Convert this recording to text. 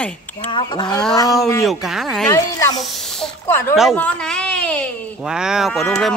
Wow, nhiều cá này. Đây là một quả Doraemon này. Wow, quả Doraemon.